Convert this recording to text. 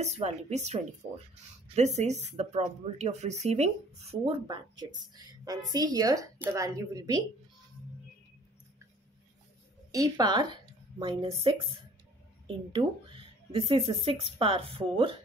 This value is 24. This is the probability of receiving 4 bad checks. And see here, the value will be e power minus 6 into, this is a 6 power 4.